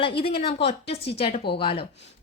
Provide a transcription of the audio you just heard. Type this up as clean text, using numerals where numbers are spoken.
ഇതിങ്ങനെ നമുക്ക് ഒറ്റ സ്റ്റിച്ചായിട്ട് പോകാമല്ലോ.